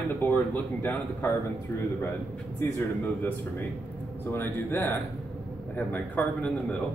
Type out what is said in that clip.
The board, looking down at the carbon through the red. It's easier to move this for me. So when I do that, I have my carbon in the middle.